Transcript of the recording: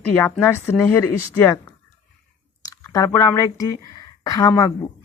আপনার স্নেহের ইশতিয়াক। তারপর আমরা একটি খাম আঁকবো।